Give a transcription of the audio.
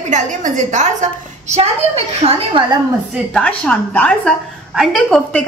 डाल दिया मजेदार सा शादियों में खाने वाला मजेदार शानदार सा अंडे कोफ्ते।